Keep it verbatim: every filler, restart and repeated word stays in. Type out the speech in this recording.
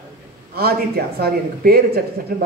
Aditya, sorry, எனக்கு பேர் சட்டு சட்டுன்னு.